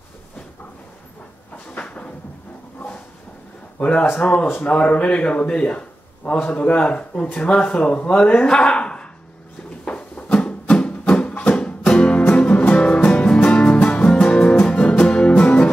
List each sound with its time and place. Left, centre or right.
1.8 s cupboard open or close: left
3.8 s a man's voice: left
10.1 s music: left
10.4 s a sound: left
11.2 s music: left
13.1 s music: centre
13.7 s music: left